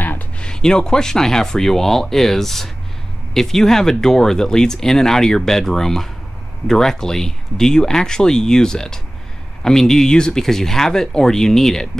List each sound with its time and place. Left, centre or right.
0.4 s speech: centre